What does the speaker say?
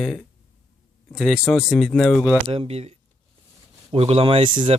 Direksiyon simidine uyguladığım bir uygulamayı sizle